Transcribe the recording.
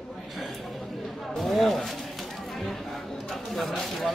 โอ้